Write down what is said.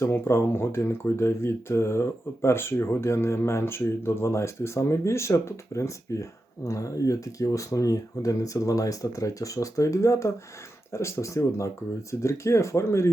Цьому правому годиннику йде від першої години меншої до 12 саме більше. А тут, в принципі, є такі основні години: це 12, 3, 6 і 9. Решта всі однакові. Ці дірки, форми.